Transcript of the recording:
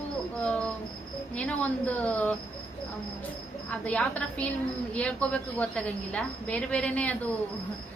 ಏನೋ ಒಂದು ಅದು ಯಾವ ಥರ ಫೀಲ್ ಹೇಳ್ಕೋಬೇಕು ಗೊತ್ತಾಗಂಗಿಲ್ಲ, ಬೇರೆ ಬೇರೆನೇ ಅದು.